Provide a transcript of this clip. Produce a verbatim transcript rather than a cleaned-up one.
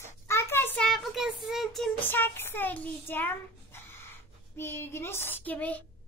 Arkadaşlar, bugün sizin için bir şarkı söyleyeceğim. Bir güneş gibi.